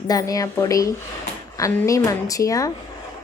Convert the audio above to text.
ధనియా పొడి అన్నీ మంచిగా.